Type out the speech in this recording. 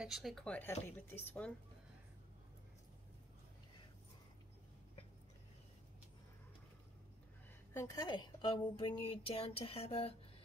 Actually quite happy with this one. Okay, I will bring you down to have a